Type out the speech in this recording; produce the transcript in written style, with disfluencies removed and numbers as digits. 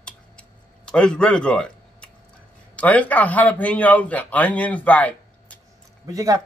It's really good. And it's got jalapenos and onions, like. But you got